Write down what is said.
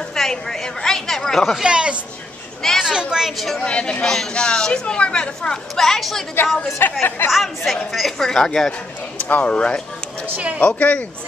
Favorite ever. Ain't that right? Just Nana. Two grandchildren. She's more worried about the front, but actually the dog is her favorite. But I'm the second favorite. I got you. All right. Okay.